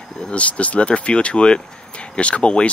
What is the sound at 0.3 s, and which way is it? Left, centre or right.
Speech, left.